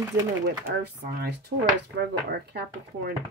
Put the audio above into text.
Dealing with earth signs, Taurus, Virgo, or Capricorn.